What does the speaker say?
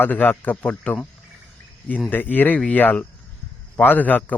பாதுகாக்கப்பட்டும் இந்த இறைவியால் பாதுகாக்க.